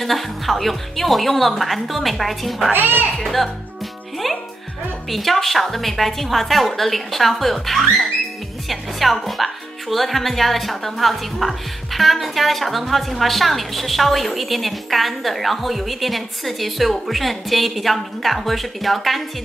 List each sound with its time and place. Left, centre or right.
0.0 s speech: centre
2.7 s speech: right
3.2 s speech: centre
5.1 s speech: centre